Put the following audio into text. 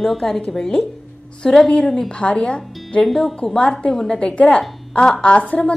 లోకానికి వెళ్లి సురవీరుని భార్య రెండో కుమార్తె ఉన్న దగ్గర ఆ ఆశ్రమం.